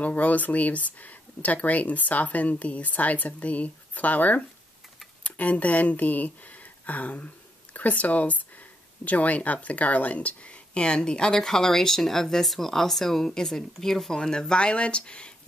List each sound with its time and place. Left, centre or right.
0.0 s speech: left